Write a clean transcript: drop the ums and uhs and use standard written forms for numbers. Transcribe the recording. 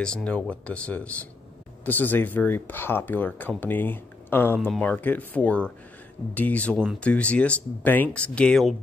Know what this is. This is a very popular company on the market for diesel enthusiasts, Banks Gale.